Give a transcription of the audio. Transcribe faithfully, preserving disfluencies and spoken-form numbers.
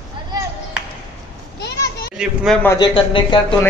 Lift में मजे करने का तूने।